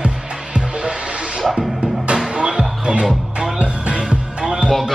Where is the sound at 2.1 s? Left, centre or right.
Right.